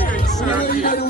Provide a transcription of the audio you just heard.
Sir.